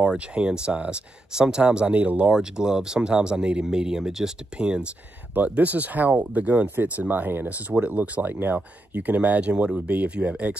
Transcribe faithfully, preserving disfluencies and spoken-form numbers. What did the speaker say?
Large hand size. Sometimes I need a large glove. Sometimes I need a medium. It just depends. But this is how the gun fits in my hand. This is what it looks like now. You can imagine what it would be if you have X.